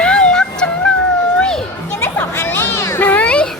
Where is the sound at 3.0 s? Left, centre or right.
Left.